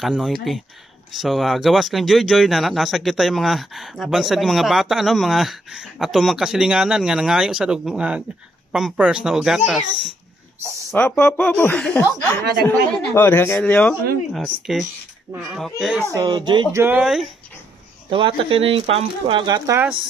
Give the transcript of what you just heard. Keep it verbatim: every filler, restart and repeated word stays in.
Kanoypi. So uh, gawas kang Joy Joy na nasa kita yung mga bansad ng mga bata, no, mga ato mga kasilinganan nga nangayo sa og mga pampers na o gatas. Op, op, op. Oh, daghan kayo Leo. Okay. Okay, so Joy Joy, tawata kining pamp uh, gatas.